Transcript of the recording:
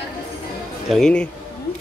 Yang ini.